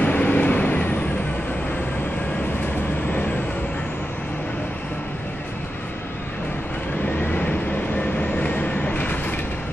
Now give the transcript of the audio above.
(no speech)